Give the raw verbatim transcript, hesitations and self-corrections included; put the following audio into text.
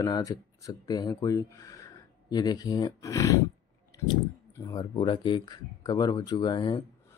बना सकते हैं कोई। ये देखिए, और पूरा केक कवर हो चुका है।